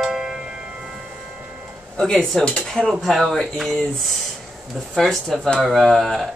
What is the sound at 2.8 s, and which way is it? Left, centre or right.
Speech, centre.